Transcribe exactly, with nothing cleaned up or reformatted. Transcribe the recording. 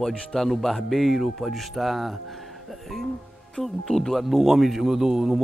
Pode estar no barbeiro, pode estar em tudo, no homem, no, no